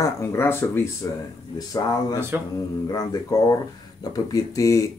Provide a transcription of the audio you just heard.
Un grand service de salle, un grand décor, la propriété.